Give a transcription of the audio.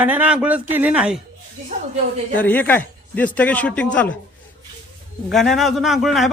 गण्यानं आंघोळच केली नाही. तर हे काय दिसतंय की शूटिंग चालू आहे. गण्यानं अजून आंघोळ नाही.